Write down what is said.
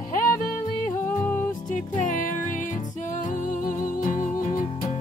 Heavenly hosts declare it so.